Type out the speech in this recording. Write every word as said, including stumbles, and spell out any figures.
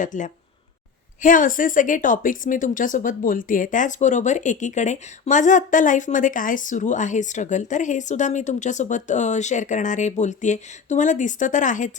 हे असे सगळे टॉपिक्स मी तुमच्यासोबत बोलते आहे. त्याचबरोबर एकीकडे माझं आत्ता लाईफमध्ये काय सुरू आहे स्ट्रगल, तर हे सुद्धा मी तुमच्यासोबत शेअर करणार आहे, बोलते आहे. तुम्हाला दिसतं तर आहेच.